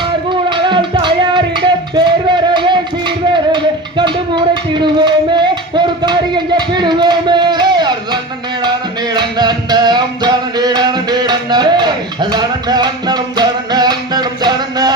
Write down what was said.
கூடால் தாயாரிடம் பேர் வரவே சீர் வரவே கண்டு முறைத்திடுவோமே, ஒரு காரியம் செப்பிடுவோமே.